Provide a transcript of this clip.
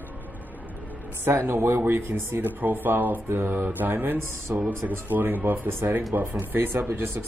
Set in a way where you can see the profile of the diamonds, so it looks like it's floating above the setting, but from face up it just looks